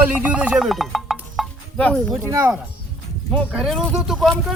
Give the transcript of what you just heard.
લીધું તો છે બેટું. જા, ગોચી ના વાળા. હું ઘરે રહું છું, તું કામ કર.